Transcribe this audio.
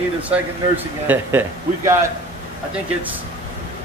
Need a second nurse again. We've got, I think it's